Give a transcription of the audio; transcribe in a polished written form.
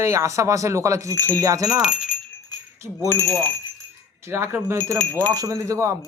এই আশেপাশে লোকালে কিছু ছেলে আছে না, কি বলবো, ট্রাকের ভেতরে বক্স বেঁধেছে গো।